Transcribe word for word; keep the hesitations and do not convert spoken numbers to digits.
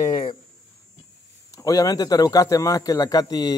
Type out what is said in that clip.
Eh, obviamente te rebuscaste más que la Katy.